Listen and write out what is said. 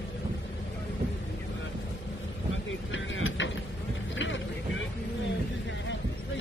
How things turn out? Pretty good.